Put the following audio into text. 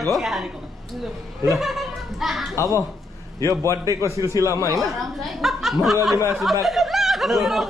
हो? ल अब यो बर्थडेको सिलसिलामा हैन मङ्गलीमा सुब्बा।